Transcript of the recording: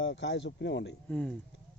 కాయ చొప్పునే ఉన్నాయి.